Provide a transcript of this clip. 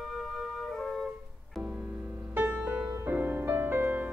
(no speech)